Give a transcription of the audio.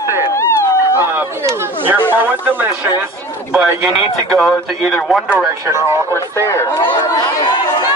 Your pho is delicious, but you need to go to either One Direction or Awkward Stare.